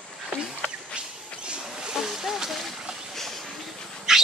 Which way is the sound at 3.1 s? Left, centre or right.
Centre.